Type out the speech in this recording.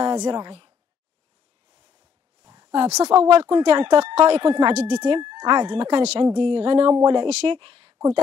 زراعي. بصف أول كنت يعني تلقائي، كنت مع جدتي عادي، ما كانش عندي غنم ولا إشي. كنت.